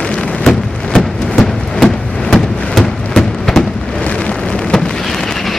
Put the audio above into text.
(no speech)